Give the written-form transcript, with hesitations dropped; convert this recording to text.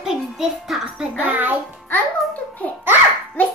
Pick this top, guys. I'm going to pick. Ah! My